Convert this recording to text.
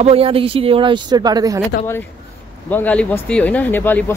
अब यहाँदेखि सिधै एउटा स्ट्रेट बाटो देखाने तपाईँले बङ्गाली बस्ती होइन, नेपाली बस्ती।